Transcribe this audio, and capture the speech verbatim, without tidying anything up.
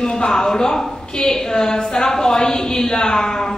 Paolo, che eh, sarà poi il